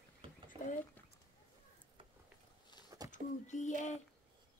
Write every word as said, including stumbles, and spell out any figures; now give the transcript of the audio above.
چه؟ چوتیه.